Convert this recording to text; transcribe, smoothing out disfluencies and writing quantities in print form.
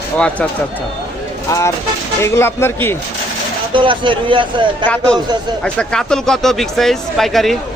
ও আচ্ছা আচ্ছা আচ্ছা। আর এগুলো আপনার কি? কাতল আছে, রুই আছে। কাতল। আচ্ছা, কাতল কত বিগ সাইজ পাইকারি?